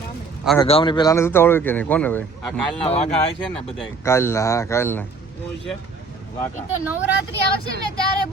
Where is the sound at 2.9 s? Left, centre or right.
Left.